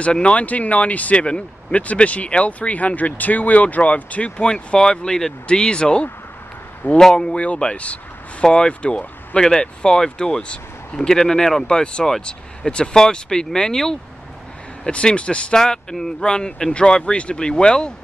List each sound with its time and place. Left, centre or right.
0.0 s speech: left
14.9 s speech: left
15.5 s speech: centre